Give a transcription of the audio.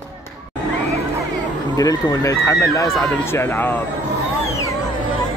نقول لكم اللي يتحمل لا يصعد بشي العاب.